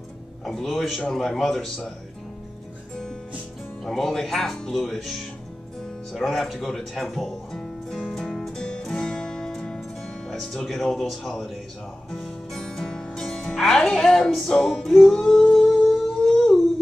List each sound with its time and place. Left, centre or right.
0.5 s speech: centre
3.8 s speech: centre
6.1 s speech: centre
8.2 s music: centre
13.2 s speech: centre
14.5 s music: centre
16.3 s a sound: centre